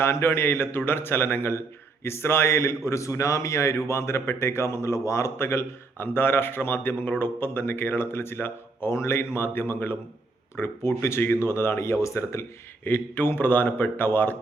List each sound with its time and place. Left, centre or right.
0.0 s a man's voice: left